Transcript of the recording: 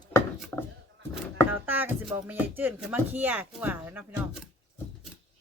เตาต้าก็สิบอกแม่ยายจื้นขึ้นมาเคลียร์คือว่าแล้วเนาะพี่น้อง